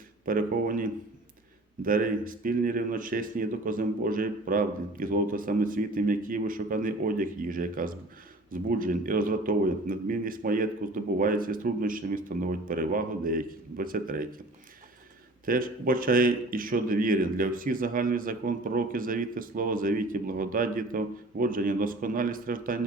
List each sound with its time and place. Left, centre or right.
0.3 s a man's voice: right
15.4 s a man's voice: right